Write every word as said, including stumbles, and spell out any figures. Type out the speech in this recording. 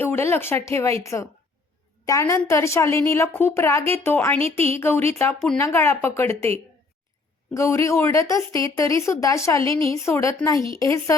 एवढं लक्षात ठेवायचं. त्यानंतर शालिनीला खूप राग येतो आणि ती गौरीचा पुन्हा गळा पकडते. गौरी ओरडत असते तरीसुद्धा शालिनी सोडत नाही. हे.